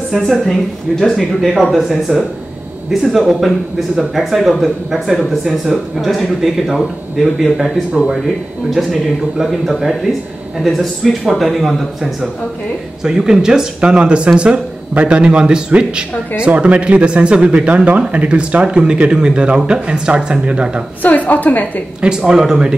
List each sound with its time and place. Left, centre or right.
0.5 s speech: centre
7.9 s speech: centre
8.6 s speech: centre
21.0 s a woman's voice: left
22.0 s speech: centre